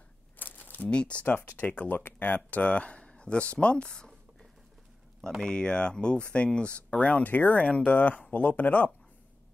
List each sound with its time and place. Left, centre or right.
0.4 s a sound: left
0.8 s speech: left
1.2 s speech: left
1.6 s speech: left
5.4 s speech: centre; by 8.9 s left